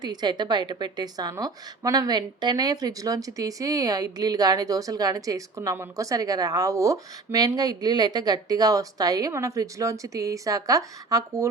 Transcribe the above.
తీసి అయితే బయట పెట్టేస్తాను. మనం వెంటనే ఫ్రిడ్జ్లోంచి తీసి ఇడ్లీలు కానీ, దోసలు కానీ చేసుకున్నామనుకో సరిగ్గా రావు. మెయిన్గా ఇడ్లీలు అయితే గట్టిగా వస్తాయి. మనం ఫ్రిడ్జ్లోంచి తీసాక ఆ కూల్.